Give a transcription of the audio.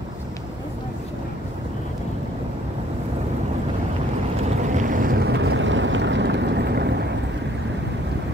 (no speech)